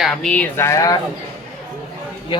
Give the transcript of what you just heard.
আমি জায়ান।